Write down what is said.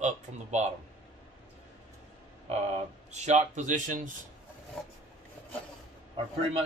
Up from the bottom. Shock positions are pretty much